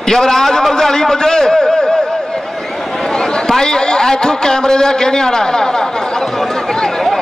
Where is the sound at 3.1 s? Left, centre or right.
Centre.